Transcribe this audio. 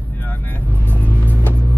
Ja, ne.